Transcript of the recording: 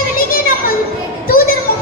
விலகிய நமது தூதர்.